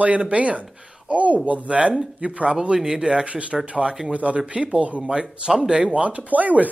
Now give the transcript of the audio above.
Play in a band. Oh, well then you probably need to actually start talking with other people who might someday want to play with